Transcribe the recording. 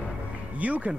You can